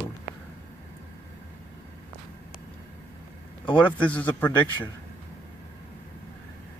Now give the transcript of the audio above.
What if this is a prediction?